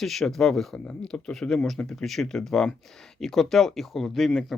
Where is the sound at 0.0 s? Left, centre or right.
Centre.